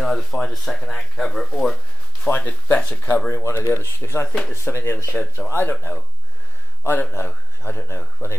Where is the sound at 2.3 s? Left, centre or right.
Left.